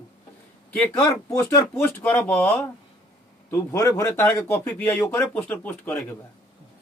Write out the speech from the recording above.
केकर poster post करब तो भोरे भोरे तारा के कॉफी पिया, ओकरे पोस्टर पोस्ट करे के बा।